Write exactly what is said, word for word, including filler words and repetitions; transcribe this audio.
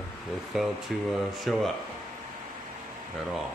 They failed to uh, show up at all.